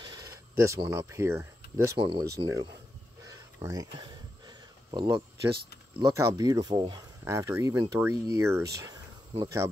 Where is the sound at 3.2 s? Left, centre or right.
Centre.